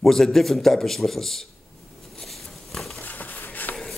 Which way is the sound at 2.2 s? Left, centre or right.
Centre.